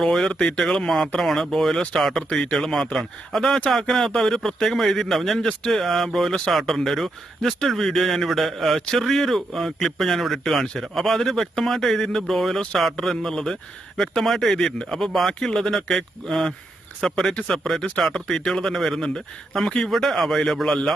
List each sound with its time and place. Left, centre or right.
0.0 s speech: centre
0.3 s speech: centre
0.6 s speech: centre